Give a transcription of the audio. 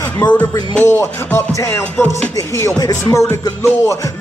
Murdering more, uptown versus the hill. It's murder galore.